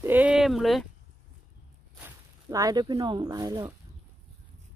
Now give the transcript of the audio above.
เต็มเลย หลายเด้อพี่น้อง หลายแล้ว